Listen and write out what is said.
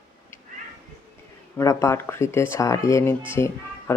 আমরা পাটখুরিতে ছাড়িয়ে নিচ্ছি।